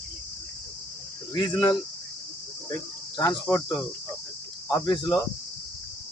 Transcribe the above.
Regional transport ఆఫీసులో.